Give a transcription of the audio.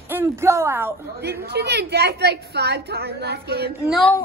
And go out. Didn't you get decked like 5 times last game? No.